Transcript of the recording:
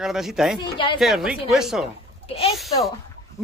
Carnecita, ¿eh? Sí, ya está Qué rico eso. Eso.